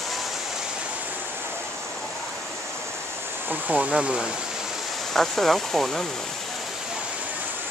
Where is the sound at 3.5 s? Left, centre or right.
Right.